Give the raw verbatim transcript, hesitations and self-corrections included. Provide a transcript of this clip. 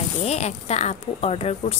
আগে একটা আপু অর্ডার করছে।